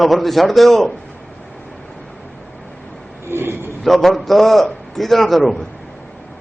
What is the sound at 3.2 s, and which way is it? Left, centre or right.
Speech, right.